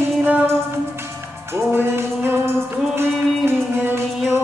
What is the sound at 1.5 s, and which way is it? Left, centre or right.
Music, right.